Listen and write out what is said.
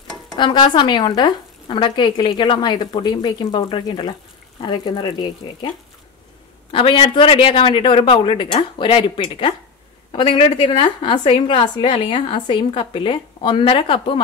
അപ്പോൾ നമുക്ക് ആ സമയം കൊണ്ട് നമ്മുടെ കേക്കിലേക്കുള്ള മൈദപ്പൊടിയും ബേക്കിംഗ് പൗഡറൊക്കെ ഉണ്ടല്ലോ, അതൊക്കെ ഒന്ന് റെഡിയാക്കി വെക്കാം. അപ്പോൾ ഞാൻ അടുത്തത് റെഡിയാക്കാൻ വേണ്ടിയിട്ട് ഒരു ബൗൾ എടുക്കുക, ഒരു അരിപ്പ എടുക്കുക. അപ്പോൾ നിങ്ങൾ എടുത്തിരുന്ന ആ സെയിം ഗ്ലാസ്സിൽ അല്ലെങ്കിൽ ആ സെയിം കപ്പിൽ 1.5 കപ്പ്.